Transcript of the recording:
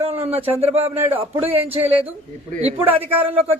ఉన్న చంద్రబాబు నాయుడు అప్పుడు ఏం చేయలేదు, ఇప్పుడు అధికారంలోకి.